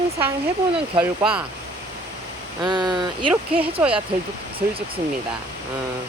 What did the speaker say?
항상 해보는 결과 이렇게 해줘야 덜 죽습니다.